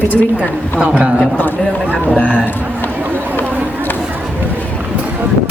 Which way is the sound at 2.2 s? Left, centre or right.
Left.